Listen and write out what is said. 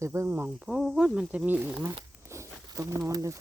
ไปเบิ่งหม่องพู้นมันจะมีอีกไหม ตรงโน้นหรือ